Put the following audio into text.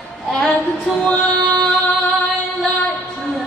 At the twilight.